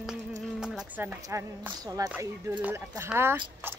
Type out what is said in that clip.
Melaksanakan sholat Idul Adha.